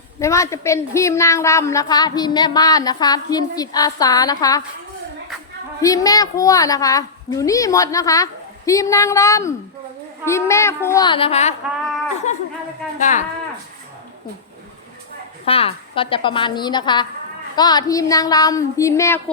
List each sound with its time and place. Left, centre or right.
0.2 s a woman's voice: centre
5.8 s a woman's voice: centre; by 13.2 s left
15.4 s a woman's voice: left